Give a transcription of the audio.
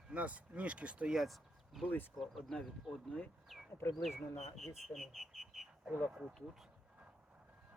У нас ніжки стоять близько одна від одної, ну, приблизно на відстані кулаку тут.